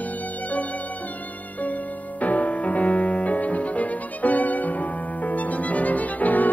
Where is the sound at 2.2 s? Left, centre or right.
Left.